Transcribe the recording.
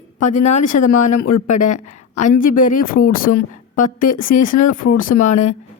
14% ഉൾപ്പെടെ 5 ബെറി ഫ്രൂട്ട്സും 10 സീസണൽ ഫ്രൂട്ട്സുമാണ്.